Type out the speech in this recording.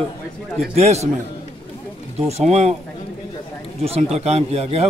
कि देश में 200वां जो सेंटर कायम किया गया है।